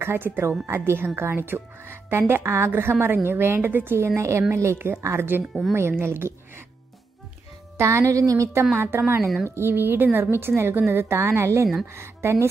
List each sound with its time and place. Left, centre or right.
0.0 s a woman's voice: right
5.4 s speech: centre
5.8 s a woman's voice: right
7.7 s speech: right
8.7 s a woman's voice: right